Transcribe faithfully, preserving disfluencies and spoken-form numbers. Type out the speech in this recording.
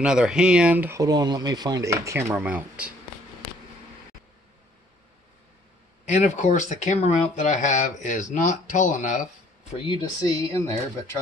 Another hand. Hold on, let me find a camera mount. And of course, the camera mount that I have is not tall enough for you to see in there, but try.